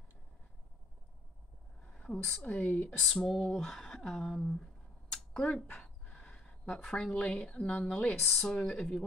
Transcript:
It was a small group, but friendly nonetheless. So if you